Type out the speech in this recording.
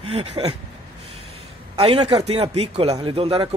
Hai una cartina piccola, le devo andare a